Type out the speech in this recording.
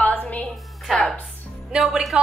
Calls me Tubbs. Nobody calls.